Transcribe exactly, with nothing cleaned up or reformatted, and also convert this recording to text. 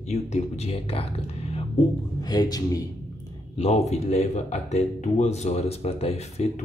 E o tempo de recarga. O Redmi nove leva até duas horas para estar efetuando.